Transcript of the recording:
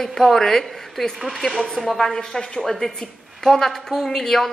Pory, tu jest krótkie podsumowanie 6 edycji, ponad 500 000.